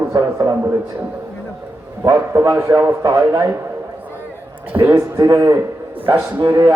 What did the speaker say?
সাল্লাল্লাহু আলাইহি সাল্লাম বলেছেন। বর্তমান সে অবস্থা হয় নাই। ফিলিস্তিনে, কাশ্মীরে।